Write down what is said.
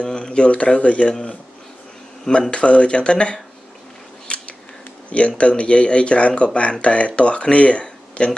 យល់ត្រូវក៏យើងមិនធ្វើអញ្ចឹងទៅណាយើងទៅនិយាយអីច្រើនក៏បានតែទាស់គ្នាអញ្ចឹង។